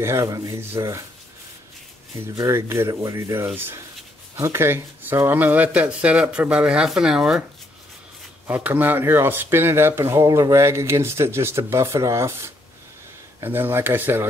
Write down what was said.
You haven't. He's very good at what he does. Okay, so I'm going to let that set up for about a half an hour. I'll come out here, I'll spin it up and hold a rag against it just to buff it off. And then, like I said, I'll